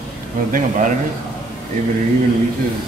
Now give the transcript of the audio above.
But the thing about it is, if it even reaches